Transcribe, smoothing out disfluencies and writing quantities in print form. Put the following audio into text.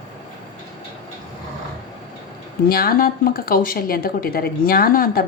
ಜ್ಞಾನಾತ್ಮಕ ಕೌಶಲ್ಯ ಅಂತ ಕೊಟ್ಟಿದ್ದಾರೆ. ಜ್ಞಾನ ಅಂತ.